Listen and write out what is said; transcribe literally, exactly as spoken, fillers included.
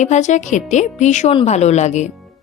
ভাজা খেতে ভীষণ ভালো লাগে।